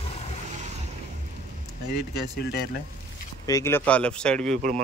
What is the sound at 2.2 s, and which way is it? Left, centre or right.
Speech, left.